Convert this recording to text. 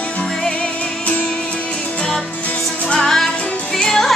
You wake up so I can feel.